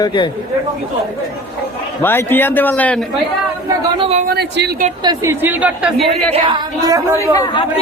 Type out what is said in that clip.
ওকে ভাই, কি আনতে পারলেন? ভাইয়া, আমরা গণভবনে চিল করতেছি, চিল করতেছি। এই দেখেন।